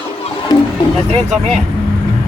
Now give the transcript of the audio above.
ನಿಮ್ಮ ಹೆಸರೇನು ಸ್ವಾಮಿ?